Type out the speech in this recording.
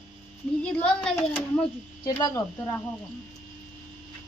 બીજી લોન લઈ લેવાના મજૂર. કેટલાનો હપ્તો રાખો?